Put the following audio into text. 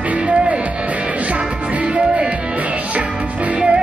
Spiele, Schattenspiele, Schattenspiele.